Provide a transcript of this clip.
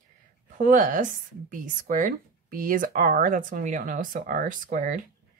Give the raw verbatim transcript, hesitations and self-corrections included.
plus b squared. B is r, that's one we don't know, so r squared.